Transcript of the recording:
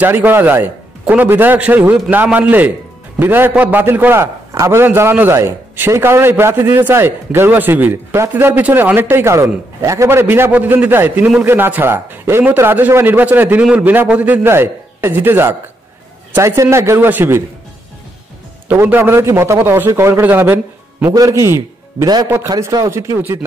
জারি করা যায়। কোনো বিধায়ক সেই হুইপ না মানলে বিধায়ক পদ বাতিল করা আবেদন জানানো যায়। সেই কারণেই প্রার্থী দিতে চায় গেরুয়া শিবির। প্রার্থী দেওয়ার পিছনে অনেকটাই কারণ, একেবারে বিনা প্রতিদ্বন্দ্বিতায় তৃণমূলকে না ছাড়া। এই মুহূর্তে রাজ্যসভা নির্বাচনে তৃণমূল বিনা প্রতিদ্বন্দ্বিতায় জিতে যাক চাইছেন না গেরুয়া শিবির। তো বন্ধুরা, আপনাদের কি মতামত অবশ্যই কমেন্ট করে জানাবেন। মুকুলের কি বিধায়ক পদ খারিজ করা উচিত কি উচিত না?